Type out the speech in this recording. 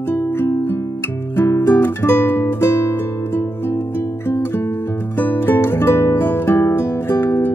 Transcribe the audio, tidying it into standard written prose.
(no speech)